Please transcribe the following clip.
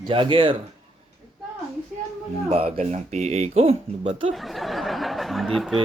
Jagger. Wait lang, isihan mo Ang bagal ng PA ko. Ano ba to? Hindi pwede.